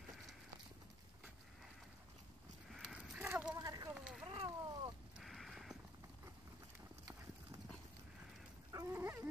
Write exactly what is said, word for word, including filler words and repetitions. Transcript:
Bravo Marco, bravo!